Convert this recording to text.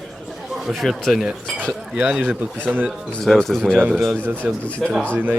Oświadczenie. Ja niżej podpisany w związku z Czemu to jest mój udziałem w adres? realizacji audycji telewizyjnej.